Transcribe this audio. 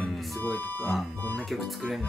すごいとか、こんな曲作れる。